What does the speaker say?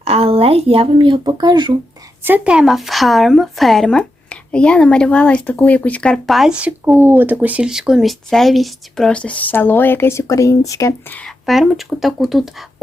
Але я вам його покажу. Це тема farm, ферма. Я намалювала ось таку якусь карпатську, таку сільську місцевість, просто село якесь українське, фермочку таку тут.